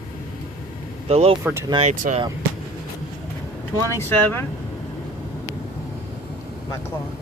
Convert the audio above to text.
The low for tonight's 27. My clock.